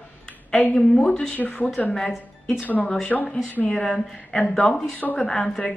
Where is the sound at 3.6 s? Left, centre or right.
Centre.